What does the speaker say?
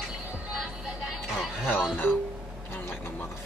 Oh, hell no. I don't like no motherfucker.